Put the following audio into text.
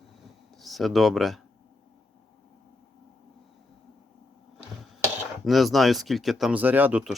Все добре. Не знаю, скільки там заряду, то.